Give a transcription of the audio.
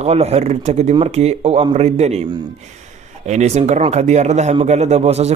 La xiriirta kadib markii uu amray Deni inaysan garoonka diyaaradaha magaalada Boosaaso.